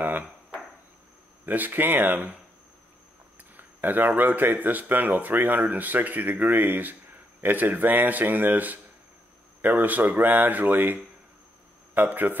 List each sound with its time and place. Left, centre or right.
1.4 s speech: right
3.5 s a sound: right
4.2 s a man's voice: right
9.8 s speech: right